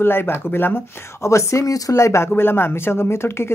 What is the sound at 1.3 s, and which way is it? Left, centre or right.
Speech, left.